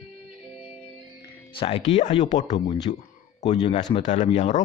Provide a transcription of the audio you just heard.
Saiki ayo padha munjuk. Kunjung asma dalem Yang.